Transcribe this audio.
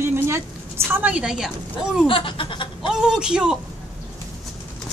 야 사망이다 이게. 어우, 어우 귀여워.